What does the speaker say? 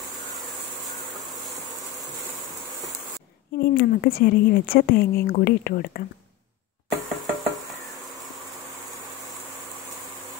ഇനിയും നമുക്ക് ചിരകി വെച്ച തേങ്ങയും കൂടി ഇട്ട് കൊടുക്കാം.